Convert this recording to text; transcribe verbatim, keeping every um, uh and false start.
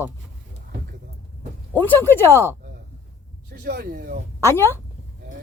엄청 크죠? 실시간이에요. 아니요?